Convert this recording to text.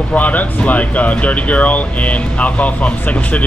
Products like Dirty Girl and alcohol from Second City.